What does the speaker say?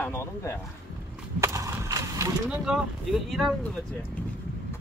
안 오는 거야. 멋있는 거? 이거 일하는 거 같지?